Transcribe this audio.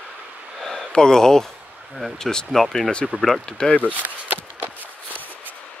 Boggle hole, just not being a super productive day, but.